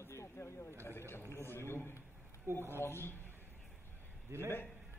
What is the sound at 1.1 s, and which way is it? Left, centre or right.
Speech, left.